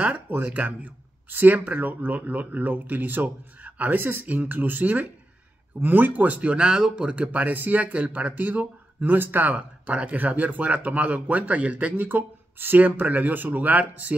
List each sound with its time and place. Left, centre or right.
0.4 s speech: right
4.0 s speech: right; by 7.2 s centre
7.3 s speech: right